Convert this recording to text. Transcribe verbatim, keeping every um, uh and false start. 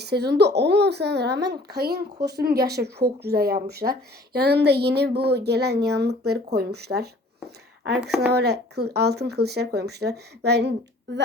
Sezonda olmamasına rağmen Kai'nin kostümünü gerçekten çok güzel yapmışlar. Yanında yeni bu gelen yanlıkları koymuşlar. Arkasına böyle kıl- altın kılıçlar koymuşlar. Ben ve